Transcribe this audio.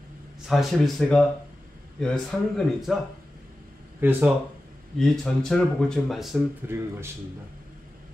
41세가 상근이죠. 그래서 이 전체를 보고 지금 말씀드리는 것입니다.